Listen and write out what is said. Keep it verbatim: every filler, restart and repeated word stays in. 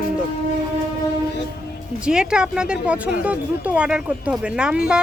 সুন্দর। যেটা আপনাদের পছন্দ দ্রুত অর্ডার করতে হবে। নাম্বার।